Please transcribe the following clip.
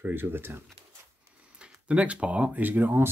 Through to the tap. The next part is you're going to